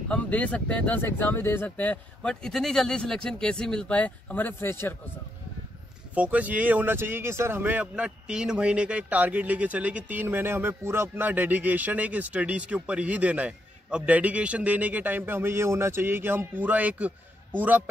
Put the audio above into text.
हम दे सकते हैं, 10 एग्जाम भी दे सकते हैं, बट इतनी जल्दी सिलेक्शन कैसे मिल पाए हमारे फ्रेशर को सर? फोकस ये होना चाहिए कि सर हमें अपना 3 महीने का एक टारगेट लेके चले कि 3 महीने हमें पूरा अपना डेडिकेशन एक स्टडीज़ के ऊपर ही देना है। अब डेडिकेशन देने के टाइम पे हमें ये होना चाहिए कि हम पूरा।